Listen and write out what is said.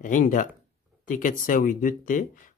عند t كتساوي 2 t.